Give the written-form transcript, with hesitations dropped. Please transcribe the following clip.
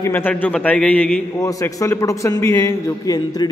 की मेथड जो बताई गई हैगी वो सेक्सुअल रिप्रोडक्शन भी है, जो कि।